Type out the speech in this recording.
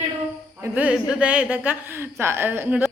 ഇത് ഇത് ദേ ഇതൊക്കെ ഇങ്ങോട്ട്.